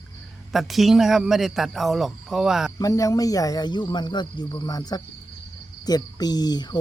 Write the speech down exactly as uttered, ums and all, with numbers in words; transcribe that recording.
ตัดทิ้งนะครับ ไม่ได้ตัดเอาหรอก เพราะว่ามันยังไม่ใหญ่อายุมันก็อยู่ประมาณสัก เจ็ดปี